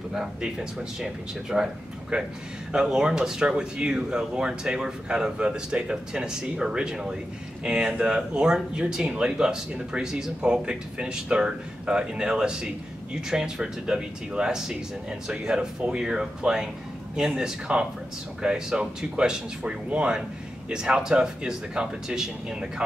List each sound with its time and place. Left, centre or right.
0.1 s speech: centre